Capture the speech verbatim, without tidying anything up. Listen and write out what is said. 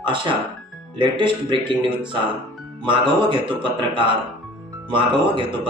अशा latest breaking न्यूजचा मागोवा घेतो पत्रकार, मागोवा घेतो.